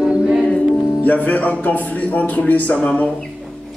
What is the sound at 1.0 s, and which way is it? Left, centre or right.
Speech, left.